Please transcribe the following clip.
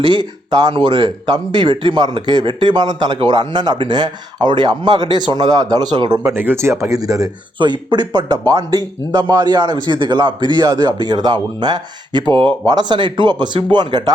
தான் ஒரு தம்பி வெற்றிமாறனுக்கு, வெற்றிமாறன் தனக்கு ஒரு அண்ணன் அப்படின்னு அவருடைய அம்மா கிட்டே சொன்னதா தனுஷ் அவர்கள் ரொம்ப நெகிழ்ச்சியாக பகிர்ந்துட்டாரு. ஸோ இப்படிப்பட்ட பாண்டிங் இந்த மாதிரியான விஷயத்துக்கெல்லாம் பிரியாது அப்படிங்கிறது தான் உண்மை. இப்போது வடசென்னை 2 அப்போ சிம்புவான்னு கேட்டால்.